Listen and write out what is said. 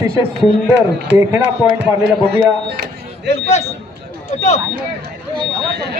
अतिशय सुंदर देखणा पॉइंट मारलेला बघूया.